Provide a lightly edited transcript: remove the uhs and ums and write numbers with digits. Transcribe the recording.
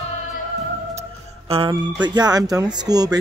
But yeah, I'm done with school.